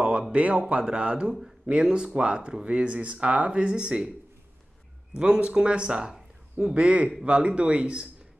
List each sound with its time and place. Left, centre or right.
0.3 s speech: right
3.7 s speech: centre
5.2 s speech: right